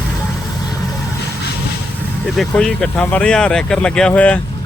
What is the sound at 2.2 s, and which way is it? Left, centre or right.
Speech, centre.